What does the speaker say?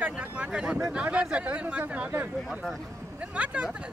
నేను మాట్లాడతా.